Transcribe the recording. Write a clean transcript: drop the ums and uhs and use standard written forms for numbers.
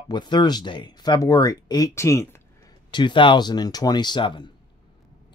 With Thursday, February 18th, 2027.